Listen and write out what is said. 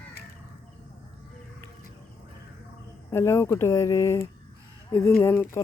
Hello കൂട്ടുകാരെ, ഇത് ഞാൻ.